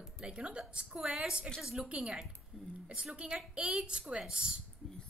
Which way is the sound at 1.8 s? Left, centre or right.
Right.